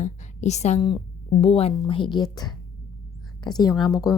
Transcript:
Isang buwan mahigit. Kasi yung amo ko.